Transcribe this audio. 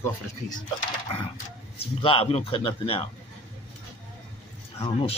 Off of this piece. It's live. We don't cut nothing out. I don't know.